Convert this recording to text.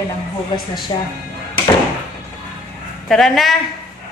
Nang hugas na siya. Tara na!